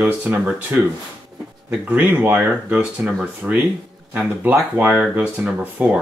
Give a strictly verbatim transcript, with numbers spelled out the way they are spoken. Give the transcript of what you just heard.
Goes to number two. The green wire goes to number three, and the black wire goes to number four.